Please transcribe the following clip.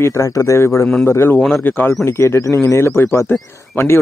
Tractor தேவைப்படும் நண்பர்கள் ஓனருக்கு கால் பண்ணி கேட்டுட்டு நீங்கள் நேரில் போய் பார்த்து வண்டியோட.